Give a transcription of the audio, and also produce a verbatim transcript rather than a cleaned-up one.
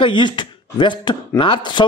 East, west, north, south.